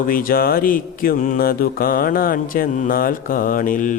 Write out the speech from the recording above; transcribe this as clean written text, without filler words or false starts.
വിചാരിക്കുന്നതു കാണാൻ ചെന്നാൽ കാണില്ല.